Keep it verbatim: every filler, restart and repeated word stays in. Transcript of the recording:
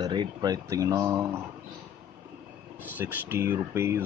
Rate பார்த்தீங்கன்னா sixty rupees.